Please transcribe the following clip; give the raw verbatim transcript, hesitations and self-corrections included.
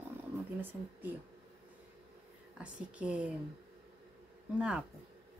No, no tiene sentido. Así que, nada, pues.